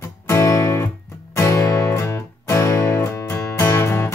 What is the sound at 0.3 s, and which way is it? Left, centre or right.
Music, left.